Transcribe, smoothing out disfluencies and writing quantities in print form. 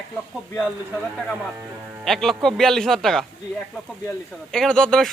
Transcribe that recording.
1,42,000 টাকা মাত্র। 1,42,000 টাকা। জি, 1,42,000। এখানে দরদামের।